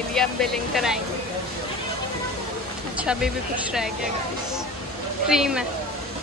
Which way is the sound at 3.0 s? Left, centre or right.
Centre.